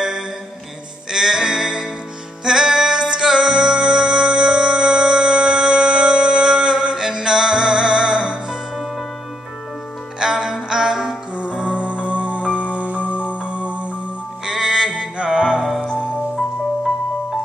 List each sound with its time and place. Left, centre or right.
1.1 s music: centre
10.1 s music: centre; by 13.8 s right
14.4 s music: centre